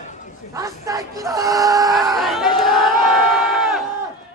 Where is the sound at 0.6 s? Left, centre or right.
Centre.